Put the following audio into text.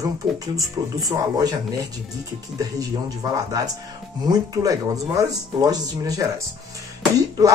Ver um pouquinho dos produtos, uma loja Nerd Geek aqui da região de Valadares, muito legal, uma das maiores lojas de Minas Gerais. E lá